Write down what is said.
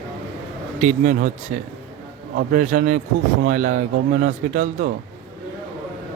Treatment হচ্ছে। অপারেশানে খুব সময় লাগে, গভর্নমেন্ট হসপিটাল তো।